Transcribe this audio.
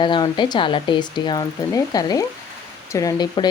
ఉంటే చాలా టేస్టీగా ఉంటుంది కర్రీ. చూడండి, ఇప్పుడు.